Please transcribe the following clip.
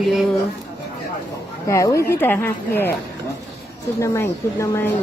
อยู่ แต่อุ้ย คือแต่ฮักแท้ ซุปหน่อไม้ ซุปหน่อไม้